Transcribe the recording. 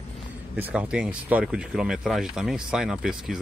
Esse carro tem histórico de quilometragem também, sai na pesquisa.